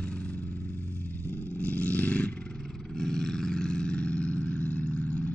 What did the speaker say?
(no speech)